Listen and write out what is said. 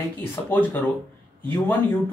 कि सपोज करो u1 u2।